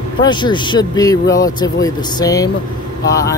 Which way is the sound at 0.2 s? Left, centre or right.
Centre.